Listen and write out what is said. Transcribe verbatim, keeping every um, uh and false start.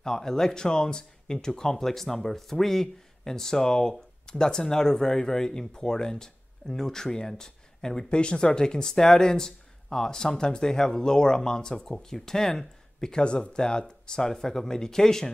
uh, electrons into complex number three. And so that's another very, very important nutrient. And with patients that are taking statins, uh, sometimes they have lower amounts of C O Q ten because of that side effect of medication.